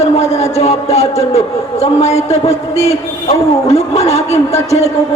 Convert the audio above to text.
ময়দানে জবাব দেওয়ার জন্য। সম্মানিত উপস্থিতি, লুকমান হাকিম তার ছেলেকে।